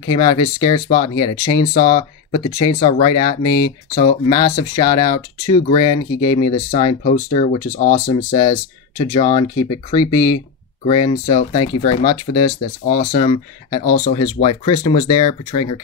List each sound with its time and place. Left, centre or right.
0.1 s speech: centre
13.8 s speech: left
14.1 s speech: centre